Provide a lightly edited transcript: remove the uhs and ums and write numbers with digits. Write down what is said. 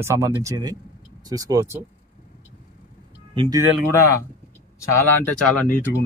సంబంధించింది చూసుకోవచ్చు. ఇంటీరియర్ కూడా చాలా అంటే చాలా నీట్గా.